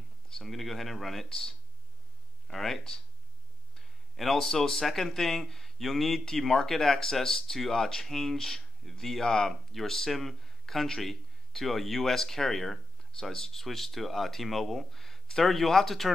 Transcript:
So I'm going to go ahead and run it. All right. And also, second thing, you'll need the MarketAxess to change the your SIM country to a US carrier. So I switched to T-Mobile. Third, you'll have to turn